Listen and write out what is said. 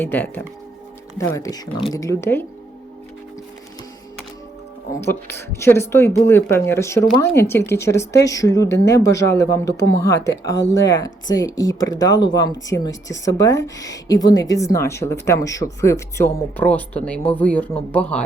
Йдете. Давайте, що нам від людей. От через то і були певні розчарування, тільки через те, що люди не бажали вам допомагати, але це і придало вам цінності себе, і вони відзначили в тому, що ви в цьому просто неймовірно багаті.